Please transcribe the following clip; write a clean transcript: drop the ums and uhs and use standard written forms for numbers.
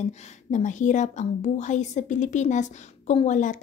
Na mahirap ang buhay sa Pilipinas kung wala.